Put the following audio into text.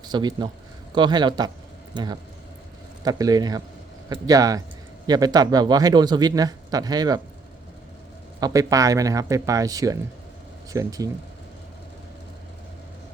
สวิตช์เนาะก็ให้เราตัดนะครับ ตัดไปเลยนะครับ อย่าไปตัดแบบว่าให้โดนสวิตช์นะ ตัดให้แบบ เอาไปปลายมันนะครับ ไปปลายเฉือน เฉือนทิ้ง